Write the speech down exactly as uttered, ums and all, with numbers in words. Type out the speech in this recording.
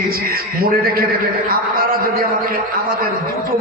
মনে রেখে দেবেন, আপনারা যদি আমাকে আমাদের দুটো।